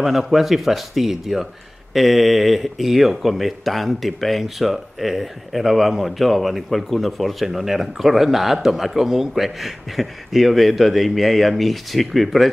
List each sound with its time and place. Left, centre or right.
0.0 s speech: centre